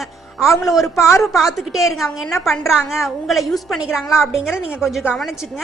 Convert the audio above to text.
அவங்கள ஒரு பார்வை பார்த்துக்கிட்டே இருங்க. அவங்க என்ன பண்றாங்க, உங்களை யூஸ் பண்ணிக்கிறாங்களா அப்படிங்கறத நீங்க கொஞ்சம் கவனிச்சுக்குங்க.